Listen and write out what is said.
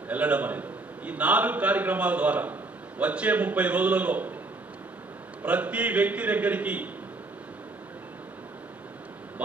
వెళ్ళడం అనేది. ఈ 4 కార్యక్రమాల ద్వారా వచ్చే 30 రోజులలో ప్రతి వ్యక్తి దగ్గరికి.